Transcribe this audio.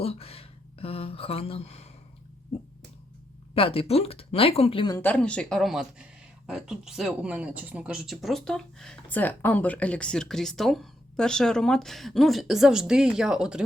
Хана. П'ятий пункт — найкомпліментарніший аромат. Тут все у мене, чесно кажучи, просто. Це Amber Elixir Crystal, перший аромат. Ну, завжди я отримую.